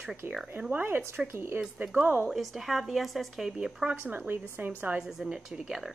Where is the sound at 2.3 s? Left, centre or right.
Centre.